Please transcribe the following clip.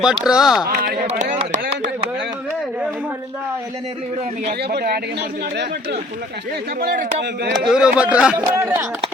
ಭಟ್ರು. ಇವರು ಭಟ್ರ.